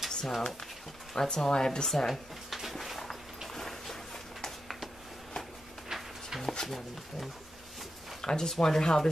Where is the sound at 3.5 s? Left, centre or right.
Centre.